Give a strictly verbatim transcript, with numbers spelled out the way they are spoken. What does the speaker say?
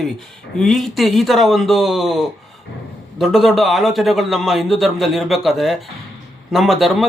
ಈ ಈ ಥರ ಒಂದು ದೊಡ್ಡ ದೊಡ್ಡ ಆಲೋಚನೆಗಳು ನಮ್ಮ ಹಿಂದೂ ಧರ್ಮದಲ್ಲಿ ಇರಬೇಕಾದ್ರೆ ನಮ್ಮ ಧರ್ಮ.